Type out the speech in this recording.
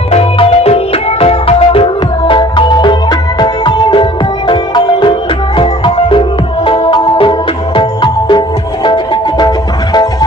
(no speech)